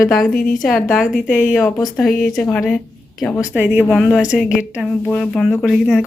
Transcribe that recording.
দাগ দিয়ে দিয়েছে, আর দাগ দিতে এই অবস্থা হয়ে গিয়েছে ঘরে, কি অবস্থা। এদিকে বন্ধ আছে গেটটা, আমি বন্ধ করে রেখে।